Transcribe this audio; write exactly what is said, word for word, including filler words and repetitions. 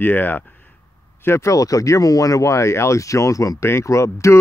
Yeah. Yeah, fellow cook, you ever wonder why Alex Jones went bankrupt? Duh!